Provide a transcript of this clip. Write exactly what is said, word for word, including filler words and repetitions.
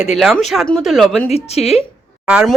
দিলাম, স্বাদ মতো লবণ দিচ্ছি। আর।